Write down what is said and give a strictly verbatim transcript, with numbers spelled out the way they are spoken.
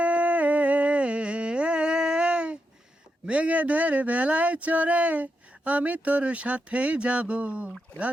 মেঘেদের ভেলায় চড়ে আমি তোর সাথেই যাব।